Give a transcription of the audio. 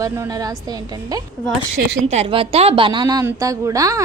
నూనె రాస్తే ఏంటంటే వాష్ చేసిన తర్వాత బనానా అంతా కూడా.